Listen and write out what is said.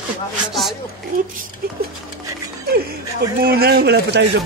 Oops. Pag muna, wala pa tayo sa